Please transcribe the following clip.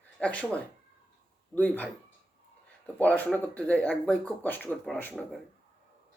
এক সময় দুই ভাই তো পড়াশোনা করতে যায়, এক ভাই খুব কষ্ট করে পড়াশোনা করে।